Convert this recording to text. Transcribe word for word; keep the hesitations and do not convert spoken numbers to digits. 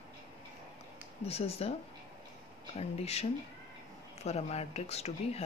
This is the condition for a matrix to be